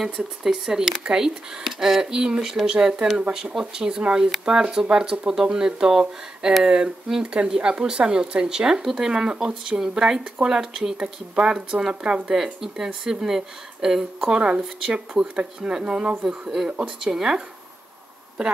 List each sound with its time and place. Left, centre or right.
0.0 s speech: centre
12.6 s speech: centre
14.3 s speech: right
16.3 s speech: centre